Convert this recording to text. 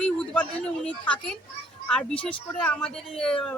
উদ্বোধনে উনি থাকেন। আর বিশেষ করে আমাদের।